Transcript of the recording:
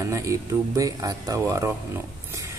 Itu B atau rohnu.